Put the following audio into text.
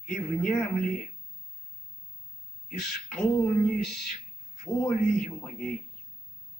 И внемли, исполнись волею моей.